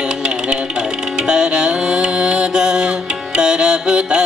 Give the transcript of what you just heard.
तरब।